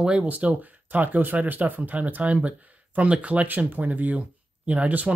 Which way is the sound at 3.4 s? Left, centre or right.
Right.